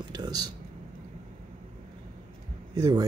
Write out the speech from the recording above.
Does. Either way.